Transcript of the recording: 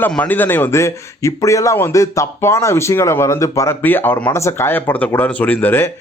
மனிதனை வந்து இப்படியெல்லாம் வந்து தப்பான விஷயங்களை வந்து பரப்பி அவர் மனசை காயப்படுத்தக்கூடாதுன்னு சொல்லியிருந்தாரு.